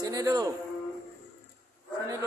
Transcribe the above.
Sini dulu. Sini dulu.